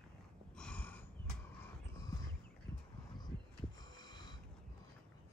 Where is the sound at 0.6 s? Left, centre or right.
Centre.